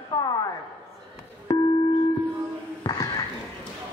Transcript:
5.